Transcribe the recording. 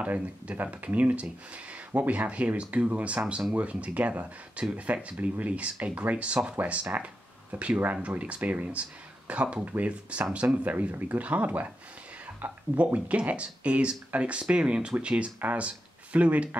In the developer community. What we have here is Google and Samsung working together to effectively release a great software stack for pure Android experience, coupled with Samsung's very, very good hardware. What we get is an experience which is as fluid